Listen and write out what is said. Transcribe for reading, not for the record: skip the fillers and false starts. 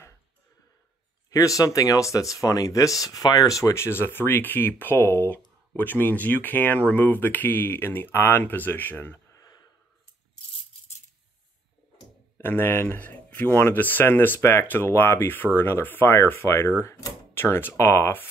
Here's something else that's funny. This fire switch is a 3-key pull, which means you can remove the key in the on position. And then if you wanted to send this back to the lobby for another firefighter, turn it off.